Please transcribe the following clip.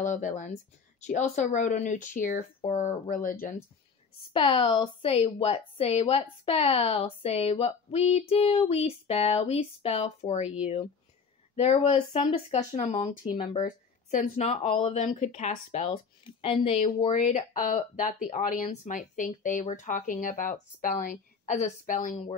Villains. She also wrote a new cheer for religions. Spell, say what, say what, spell, say what we do, we spell, we spell for you. There was some discussion among team members, since not all of them could cast spells, and they worried that the audience might think they were talking about spelling as a spelling word.